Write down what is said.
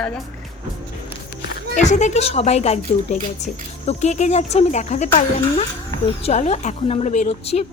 এসে দেখি সবাই গাড়িতে উঠে গেছে। তো কে কে যাচ্ছে আমি দেখাতে পারলাম না। তো চলো এখন আমরা বেরোচ্ছি।